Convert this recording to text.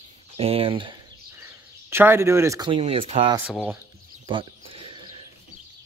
And try to do it as cleanly as possible, but